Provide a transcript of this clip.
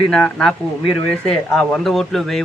నాకు మీరు వేసే ఆ 100 ఓట్లు 1000.